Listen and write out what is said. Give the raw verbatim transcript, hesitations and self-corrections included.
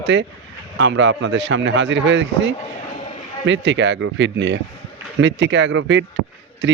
আমরা আপনাদের সামনে হাজির হয়েছি মৃত্তিকা অ্যাগ্রোফিড নিয়ে। মৃত্তিকা অ্যাগ্রোফিড।